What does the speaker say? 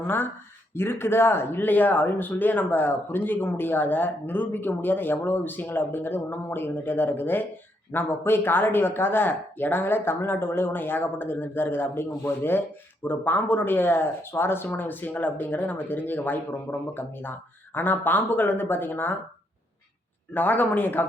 இருக்குதா இல்லையா அப்படின்னு சொல்லி நம்ம புரிஞ்சிக்க முடியாத, நிரூபிக்க முடியாத எவ்வளோ விஷயங்கள் அப்படிங்கிறது இன்னமும் கூட இருந்துகிட்டே தான் இருக்குது. நம்ம போய் காலடி வைக்காத இடங்களே தமிழ்நாட்டுக்குள்ளே இன்னும் ஏகப்பட்டது இருந்துகிட்டு தான் இருக்குது. அப்படிங்கும்போது ஒரு பாம்பினுடைய சுவாரஸ்யமான விஷயங்கள் அப்படிங்கிறது நம்ம தெரிஞ்சுக்க வாய்ப்பு ரொம்ப ரொம்ப கம்மி தான். ஆனால் பாம்புகள் வந்து பார்த்திங்கன்னா நாகமணியை.